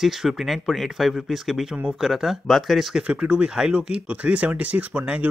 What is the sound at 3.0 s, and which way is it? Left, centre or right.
Speech, right.